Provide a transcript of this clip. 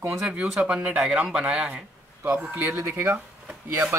कौन से व्यू से अपन ने डायग्राम बनाया है, तो आपको क्लियरली दिखेगा। ये अपन।